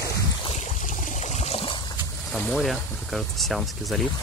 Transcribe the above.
Это море, это, кажется, Сиамский залив.